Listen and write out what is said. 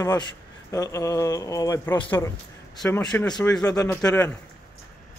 Vaš ovaj prostor. Sve mašine su izgleda na terenu.